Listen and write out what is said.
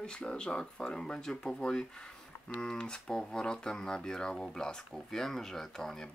Myślę, że akwarium będzie powoli z powrotem nabierało blasku. Wiem, że to nie